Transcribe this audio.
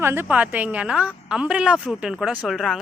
வந்து பார்த்தீங்கன்னா அம்ப்ரெல்லா ஃப்ரூட்டுன்னு கூட சொல்கிறாங்க.